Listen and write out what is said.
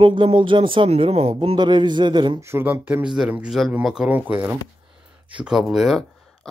Problem olacağını sanmıyorum ama bunu da revize ederim. Şuradan temizlerim. Güzel bir makaron koyarım şu kabloya.